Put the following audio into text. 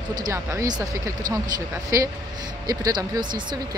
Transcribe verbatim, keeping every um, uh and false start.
Quotidien à Paris, ça fait quelques temps que je ne l'ai pas fait. Et peut-être un peu aussi ce week-end.